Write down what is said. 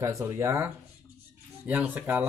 Surya yang skala.